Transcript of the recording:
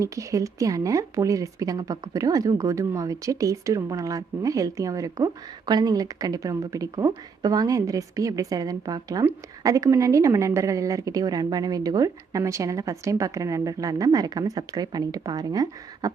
இன்றைக்கி ஹெல்த்தியான போலி ரெசிபி தாங்க பார்க்க போகிறோம். அதுவும் கோதுமை மாவு வச்சு டேஸ்ட்டு ரொம்ப நல்லா இருக்குங்க, ஹெல்த்தியாகவும் இருக்கும், குழந்தைங்களுக்கு கண்டிப்பாக ரொம்ப பிடிக்கும். இப்போ வாங்க இந்த ரெசிபி எப்படி செய்கிறதுன்னு பார்க்கலாம். அதுக்கு முன்னாடி நம்ம நண்பர்கள் எல்லாருக்கிட்டையும் ஒரு அன்பான வேண்டுகோள், நம்ம சேனலை ஃபஸ்ட் டைம் பார்க்குற நண்பர்களாக இருந்தால் மறக்காமல் சப்ஸ்கிரைப் பண்ணிட்டு பாருங்கள்.